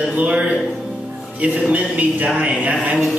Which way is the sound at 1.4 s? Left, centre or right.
Right.